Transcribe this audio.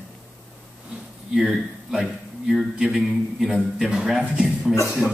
You're giving, you know, demographic information.